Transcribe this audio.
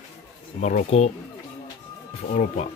مروكو في أوروبا.